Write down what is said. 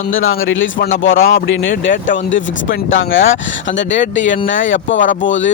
வந்து நாங்கள் ரிலீஸ் பண்ண போகிறோம் அப்படின்னு டேட்டை வந்து ஃபிக்ஸ் பண்ணிட்டாங்க. அந்த டேட்டு என்ன, எப்போ வரப்போகுது,